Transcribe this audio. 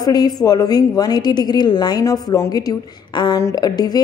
Roughly following 180-degree line of longitude and